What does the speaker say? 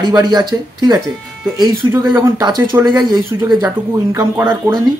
বাড়ি আছে, ঠিক আছে। তো এই সুযোগে যখন টাচে চলে যাই, এই সুযোগে যাটুকু ইনকাম করার করে নিই।